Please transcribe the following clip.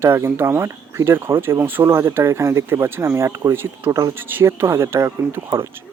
টাকা কিন্তু আমার ফিডের খরচ এবং 16,000 টাকা এখানে দেখতে পাচ্ছেন আমি অ্যাড করেছি। টোটাল হচ্ছে 76,000 টাকা কিন্তু খরচ।